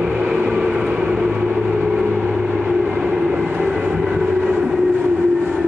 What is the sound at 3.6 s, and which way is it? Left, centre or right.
Train, centre.